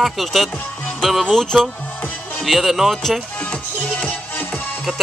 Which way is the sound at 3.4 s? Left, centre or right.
Left.